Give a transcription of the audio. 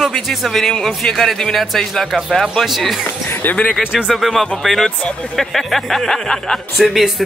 Obicei să venim în fiecare dimineață aici la cafea, bă, și e bine că știm să bem apă, Peinuț. Sebi este.